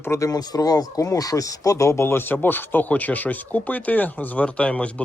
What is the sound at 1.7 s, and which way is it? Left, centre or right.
A man's voice, left.